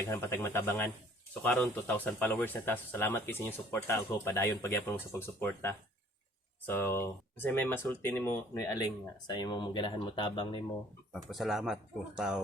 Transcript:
Daghan patag matabangan. So karon 2,000 followers na ta. So salamat kay sa inyong suporta ug padayon pagyapon mo sa pagsuporta. So kasi may masulti nimo, Noy Aling, nga sa imong ganahan mo tabang nimo. Magpasalamat ko sa tao.